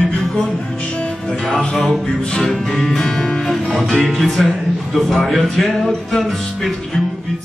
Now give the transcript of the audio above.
Bil konjič, da jahal bi vse dni. Od deklice do farjatje, od tam spet k ljubici.